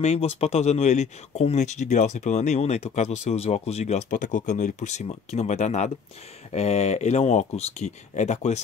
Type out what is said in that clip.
Também você pode estar usando ele com lente de grau sem problema nenhum, né? Então caso você use óculos de grau, você pode estar colocando ele por cima, que não vai dar nada. Ele é um óculos que é da coleção.